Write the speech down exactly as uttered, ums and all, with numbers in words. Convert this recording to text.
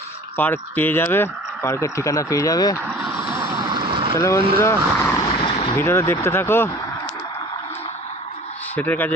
Park পেয়ে যাবে, পার্কের ঠিকানা পেয়ে যাবে। তাহলে বন্ধুরা, ভিডিওটা দেখতে থাকো। সেটার কাছে।